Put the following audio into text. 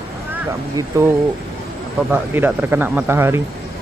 Nggak begitu atau tidak terkena matahari.